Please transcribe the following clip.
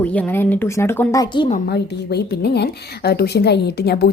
പോയി. അങ്ങനെ എന്നെ ട്യൂഷനവിടെ കൊണ്ടാക്കി മമ്മ വീട്ടിലേക്ക് പോയി. പിന്നെ ഞാൻ ട്യൂഷൻ കഴിഞ്ഞിട്ട് ഞാൻ